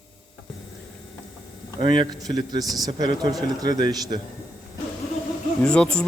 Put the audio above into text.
Ön yakıt filtresi, separatör filtre değişti. 135.